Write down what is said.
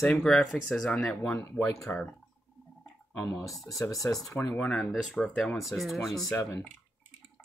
Same graphics as on that one white car. Almost. Except it says 21 on this roof. That one says 27.